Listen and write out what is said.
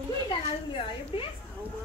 எப்படி?